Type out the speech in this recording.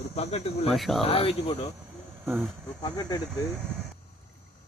ஒரு பக்கெட்டுக்குள்ள மாஷா அல்லாஹ். காய வச்சு போட்டு ஒரு பக்கெட் எடுத்து.